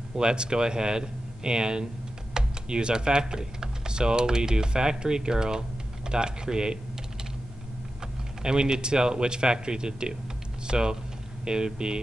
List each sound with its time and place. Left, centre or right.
0.1 s speech: right
8.4 s speech: right